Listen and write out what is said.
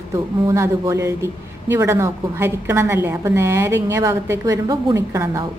3 അതുപോലെ എഴുതി. ഇനി ഇവിടെ നോക്കും, ഹരിക്കണം എന്നല്ലേ, അപ്പം നേരെ ഇങ്ങേ ഭാഗത്തേക്ക് വരുമ്പോൾ ഗുണിക്കണം എന്നാവും.